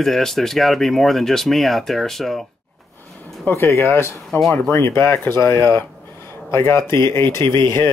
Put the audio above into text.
This. There's got to be more than just me out there. So, okay guys, I wanted to bring you back because I got the ATVHitch.